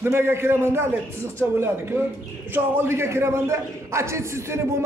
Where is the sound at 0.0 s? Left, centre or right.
Right.